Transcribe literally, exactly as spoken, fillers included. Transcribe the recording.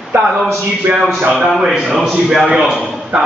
大东西不要用小单位，小东西不要用大。